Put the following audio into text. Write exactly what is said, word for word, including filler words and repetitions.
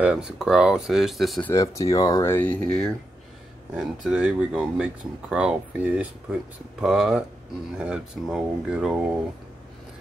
Have some crawfish. This is F T R A here, and today we're gonna make some crawfish, put some pot, and have some old good old